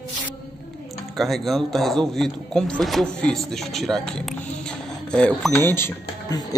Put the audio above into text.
Carregando, tá resolvido. Como foi que eu fiz? Deixa eu tirar aqui. O cliente,